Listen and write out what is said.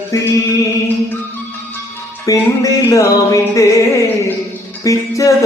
പിന്നിലാവിന്റെ പിച്ച.